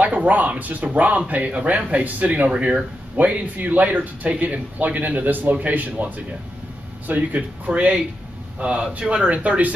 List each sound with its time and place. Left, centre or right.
0.0 s speech: right